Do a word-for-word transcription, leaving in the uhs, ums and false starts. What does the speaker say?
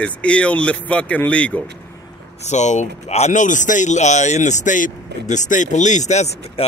It's ill fucking legal. So I know the state, uh, in the state, the state police, that's uh,